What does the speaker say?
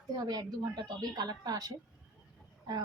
হবে 1-2 ঘন্টা, তবেই কালারটা আসে।